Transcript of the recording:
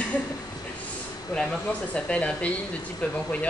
Voilà, maintenant ça s'appelle un pay-in de type Bank Wire.